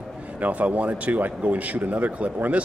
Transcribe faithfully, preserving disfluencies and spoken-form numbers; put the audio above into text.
Now, if I wanted to, I could go and shoot another clip, or in this